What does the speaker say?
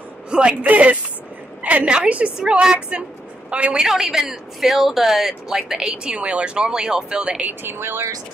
Like this. And now he's just relaxing. I mean, we don't even fill the 18-wheelers. Normally he'll fill the 18-wheelers.